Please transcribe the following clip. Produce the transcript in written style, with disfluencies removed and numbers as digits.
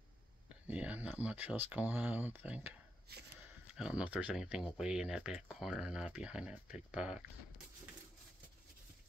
Yeah, not much else going on, I don't think. I don't know if there's anything away in that back corner or not behind that big box.